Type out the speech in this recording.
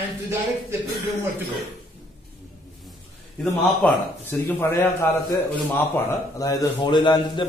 And to direct the pilgrim where to go. ഇത് മാപ്പാണ്, ശരിക്കും പഴയ കാലത്തെ ഒരു മാപ്പാണ്. അതായത് ഹോളി ലാൻഡിന്റെ.